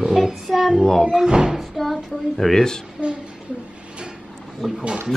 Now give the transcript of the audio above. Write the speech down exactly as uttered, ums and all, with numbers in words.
Little It's um log. Star Toy. There he is.